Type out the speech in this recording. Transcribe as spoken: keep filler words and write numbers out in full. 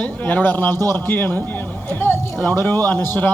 ഞാനിവിടെ എറണാകുളത്ത് വർക്ക് ചെയ്യാണ്. നമ്മുടെ ഒരു അനശ്വര.